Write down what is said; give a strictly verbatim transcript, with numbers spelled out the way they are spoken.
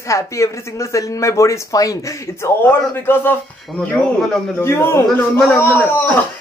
Happy, every single cell in my body is fine. It's all because of you. ഒന്നുമില്ല, ഒന്നുമില്ല, ഒന്നുമില്ല, You. ഒന്നുമില്ല, ഒന്നുമില്ല, ഒന്നുമില്ല.